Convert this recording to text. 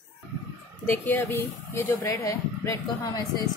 देखिए अभी ये जो ब्रेड है, ब्रेड को हम ऐसे।